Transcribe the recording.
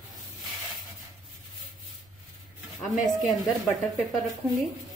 अब मैं इसके अंदर बटर पेपर रखूंगी।